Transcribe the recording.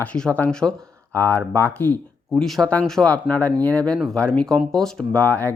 80%, আর বাকি 20% আপনারা নিয়ে নেবেন ভার্মিকম্পোস্ট বা এক